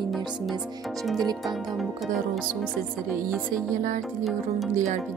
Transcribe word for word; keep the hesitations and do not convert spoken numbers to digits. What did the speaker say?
Beğenirsiniz. Şimdilik benden bu kadar olsun. Sizlere iyi seyirler diliyorum. Diğer